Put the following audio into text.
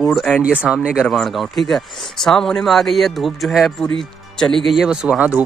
And ये सामने गरवाण गांव, ठीक है। शाम होने में आ गई है, धूप जो है पूरी चली गई है, बस वहाँ धूप।